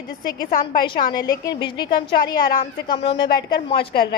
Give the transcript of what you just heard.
जिससे किसान परेशान है, लेकिन बिजली कर्मचारी आराम से कमरों में बैठकर मौज कर रहे हैं।